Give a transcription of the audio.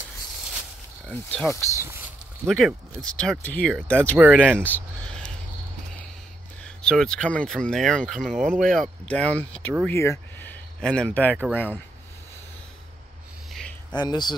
And tucks. Look at, it's tucked here. That's where it ends. So it's coming from there and coming all the way up, down through here, and then back around. And this